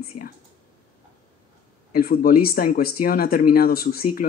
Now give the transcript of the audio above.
El futbolista en cuestión ha terminado su ciclo.